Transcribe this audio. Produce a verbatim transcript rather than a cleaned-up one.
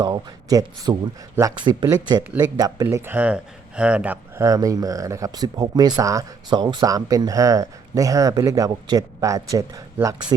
อง เจ็ด ศูนย์ หลัก สิบ เป็นเลข เจ็ด เลขดับเป็นเลข ห้า ห้า ดับ ห้า ไม่มานะครับ สิบหก เมษาสอง สาม เป็น ห้า ได้ ห้า เป็นเลขดับหก เจ็ด แปด เจ็ด หลัก